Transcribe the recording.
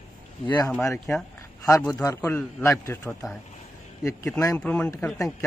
ये हमारे यहाँ हर बुधवार को लाइव टेस्ट होता है। ये कितना इम्प्रूवमेंट करते हैं, क्या।